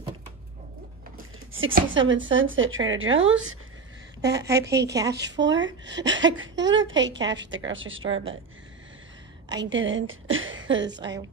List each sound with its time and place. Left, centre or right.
1.1 s a sound: right
2.3 s a woman's voice: right
4.2 s a woman's voice: centre
5.1 s a woman's voice: right
9.7 s a woman's voice: right